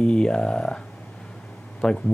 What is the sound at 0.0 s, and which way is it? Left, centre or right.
Speech, centre.